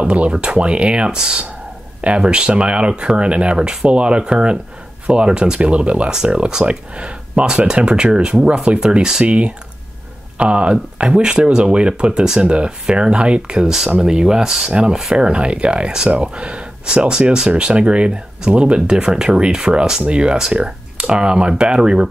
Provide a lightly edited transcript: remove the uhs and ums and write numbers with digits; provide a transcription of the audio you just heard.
A little over 20 amps. Average semi-auto current and average full auto current. Full auto tends to be a little bit less there, it looks like. MOSFET temperature is roughly 30 C. I wish there was a way to put this into Fahrenheit, because I'm in the US and I'm a Fahrenheit guy. So Celsius or centigrade is a little bit different to read for us in the US here. My battery